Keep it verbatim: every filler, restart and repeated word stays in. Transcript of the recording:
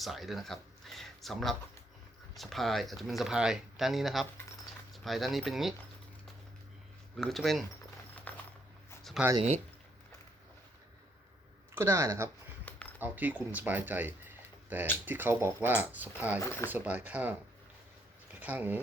สายด้วยนะครับ สำหรับ สะพายอาจจะเป็นสะพายด้านนี้นะครับ สะพายด้านนี้เป็นอย่างนี้ หรือจะเป็น สะพายอย่างนี้ ก็ได้นะครับ เอาที่คุณสบายใจ แต่ที่เขาบอกว่าสะพายก็คือสะพายข้าง สะพายข้างนี้